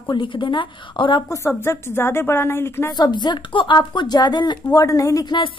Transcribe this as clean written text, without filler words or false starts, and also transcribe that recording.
आपको लिख देना है और आपको सब्जेक्ट ज्यादा बड़ा नहीं लिखना है, सब्जेक्ट को आपको ज्यादा वर्ड नहीं लिखना है।